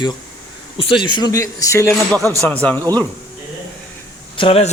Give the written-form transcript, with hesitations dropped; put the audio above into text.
Yok. Ustacığım şunun bir şeylerine bakalım sana zahmet, olur mu? Travers.